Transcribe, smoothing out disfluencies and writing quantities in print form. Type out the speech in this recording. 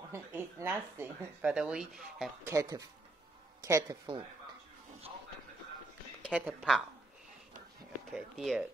It's nothing, but we have cat food, cat paw. OK，第二。